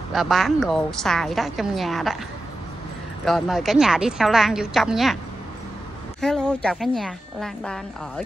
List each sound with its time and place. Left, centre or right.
0.1 s a woman's voice: centre
3.3 s a woman's voice: centre
6.2 s a woman's voice: centre